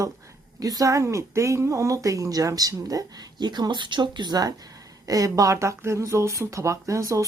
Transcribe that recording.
Güzel mi değil mi onu değineceğim şimdi. Yıkaması çok güzel. Bardaklarınız olsun, tabaklarınız olsun.